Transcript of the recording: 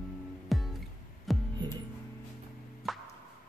Hit it.